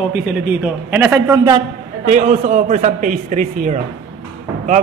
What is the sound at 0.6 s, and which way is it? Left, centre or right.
Speech, centre.